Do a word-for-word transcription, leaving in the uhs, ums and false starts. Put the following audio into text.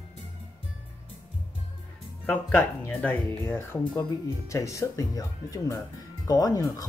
Góc cạnh đầy không có bị chảy xước gì nhiều, nói chung là có nhưng mà không.